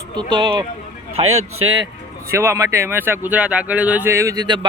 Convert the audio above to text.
વસ્તુ તો થાય જ છે. સેવા માટે હંમેશા ગુજરાત આગળ જ હોય છે. એવી જ રીતે.